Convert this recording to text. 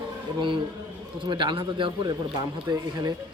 এবং প্রথমে ডান হাতে দেওয়ার পর এরপর বাম হাতে এখানে।